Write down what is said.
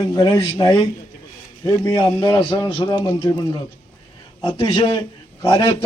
गणेश नाईक हे मी आमदार असताना सुद्धा मंत्रिमंडळात अतिशय कार्य.